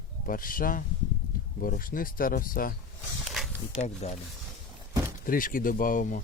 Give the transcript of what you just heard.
Парша, борошниста роса і так далі. Трішки додамо.